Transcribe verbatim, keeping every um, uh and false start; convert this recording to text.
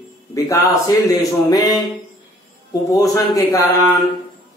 विकासशील देशों में कुपोषण के कारण।